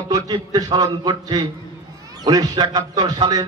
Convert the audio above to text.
চিত্তে স্মরণ করছি। 1971 সালের।